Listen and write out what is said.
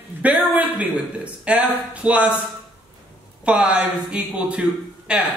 Bear with me with this. F plus 5 is equal to F.